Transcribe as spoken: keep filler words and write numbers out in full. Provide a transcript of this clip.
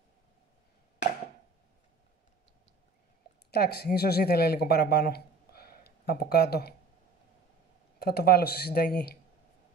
Εντάξει, ίσως ήθελε λίγο παραπάνω από κάτω. Θα το βάλω στη συνταγή.